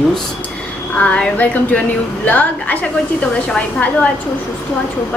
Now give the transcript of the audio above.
R welcome to a new vlog. আশা করছি তোমরা সবাই ভালো আছো, সুস্থ আছো।